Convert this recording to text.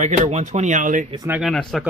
Regular 120 outlet, it's not gonna suck